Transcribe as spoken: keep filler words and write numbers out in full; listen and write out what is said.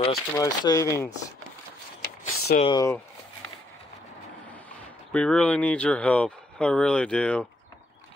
Rest of my savings. So we really need your help. I really do.